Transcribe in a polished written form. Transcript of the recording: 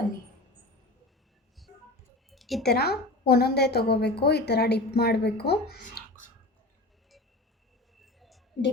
ಈ ಥರ ಒಂದೊಂದೇ ತೊಗೋಬೇಕು, ಈ ಥರ ಡಿಪ್ ಮಾಡಬೇಕು. ಡಿಪ್.